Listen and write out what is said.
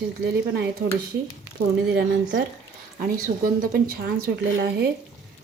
शिजलेली पण आहे थोडीशी फोडणी दिल्यानंतर आणि सुगंध पण छान सुटलेला आहे.